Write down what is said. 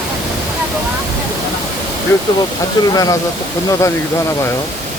이것도 뭐 밧줄을 매놔서 또 건너다니기도 하나 봐요.